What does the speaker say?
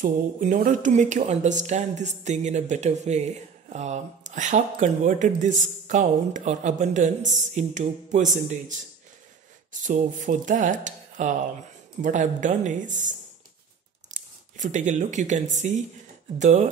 So in order to make you understand this thing in a better way, I have converted this count or abundance into percentage. So for that, what I've done is, if you take a look, you can see the